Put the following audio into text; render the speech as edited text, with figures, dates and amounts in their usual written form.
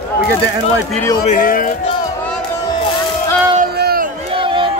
We get the NYPD over here.